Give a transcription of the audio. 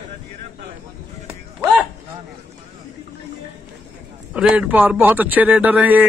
Red पर बहुत अच्छे रेडर हैं ये।